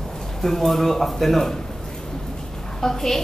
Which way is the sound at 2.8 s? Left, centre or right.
Centre.